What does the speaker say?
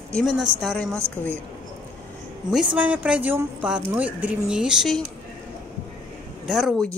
Именно Старой Москвы. Мы с вами пройдем по одной древнейшей дороге.